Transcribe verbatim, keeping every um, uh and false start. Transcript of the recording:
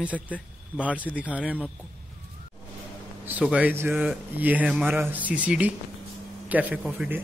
नहीं सकते, बाहर से दिखा रहे हैं हम आपको। सो गाइज ये है हमारा C C D cafe coffee day.